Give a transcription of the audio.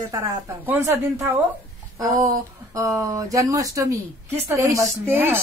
लेता रहा था। कौन सा दिन था वो? वो जन्माष्टमी। किसका जन्माष्टमी?